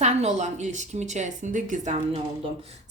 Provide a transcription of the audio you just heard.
Seninle olan ilişkim içerisinde gizemli oldum.